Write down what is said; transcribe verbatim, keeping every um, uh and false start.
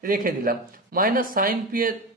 রেখে দিলাম। Minus sine P এর।